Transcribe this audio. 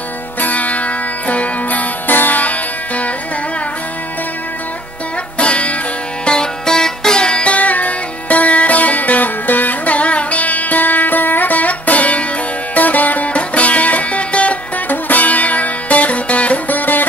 (no speech)